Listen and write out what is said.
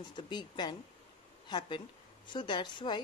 The Big Bang happened. So that's why